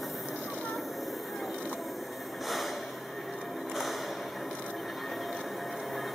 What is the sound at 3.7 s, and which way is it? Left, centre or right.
Music, centre.